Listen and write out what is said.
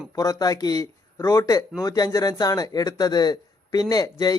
പുറത്താക്കി. റൂട്ട് 105 റൺസാണ് എടുത്തത്. പിന്നെ ജയ്.